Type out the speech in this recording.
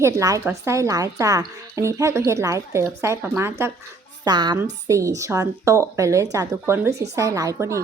เฮ็ดหลายก็ใส่หลายจ้า อันนี้แพรก็เฮ็ดหลายเติบ ใส่ประมาณจัก 3-4 ช้อนโต๊ะไปเลยจ้าทุกคน หรือสิใส่หลายกว่านี้